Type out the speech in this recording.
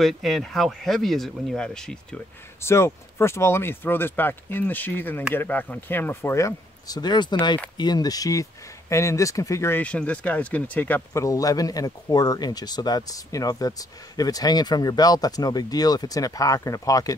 it, and how heavy is it when you add a sheath to it? So first of all, let me throw this back in the sheath and then get it back on camera for you. So there's the knife in the sheath. And in this configuration, this guy is going to take up about 11 1/4 inches. So that's, you know, if it's hanging from your belt, that's no big deal. If it's in a pack or in a pocket,